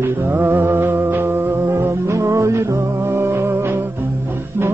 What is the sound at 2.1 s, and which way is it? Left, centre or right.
Music, right.